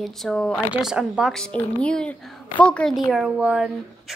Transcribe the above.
So I just unboxed a new Fokker DR1.